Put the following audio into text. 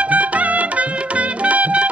(no speech)